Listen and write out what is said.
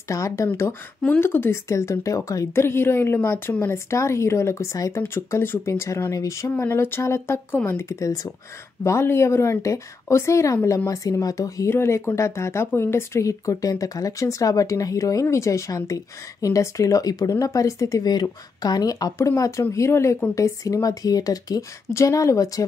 స్టార్డంతో ముందుకు తీసుకెళ్తుంటే ఒక ఇద్దరు హీరోయిన్లు మాత్రం మన స్టార్ హీరోలకు సైతం చుక్కలు చూపించారు అనే విషయం మనలో చాలా తక్కువ మందికి తెలుసు. వాళ్ళు ఎవరు అంటే ఒసేయ్ రాములమ్మ సినిమాతో హీరో లేకుండా దాదాపు industry hit కొట్టేంత collections రాబట్టిన heroine Vijayashanti. ఇండస్ట్రీలో ఇప్పుడున్న పరిస్థితి వేరు, కానీ అప్పుడు మాత్రం హీరో లేకుంటే సినిమా థియేటర్కి జనాలు వచ్చే